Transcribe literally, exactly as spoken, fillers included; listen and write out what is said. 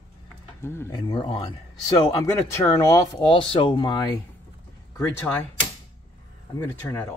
Hmm. And we're on. So I'm gonna turn off also my grid tie. I'm gonna turn that off.